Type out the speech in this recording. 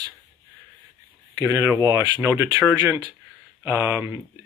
Giving it a wash. No detergent.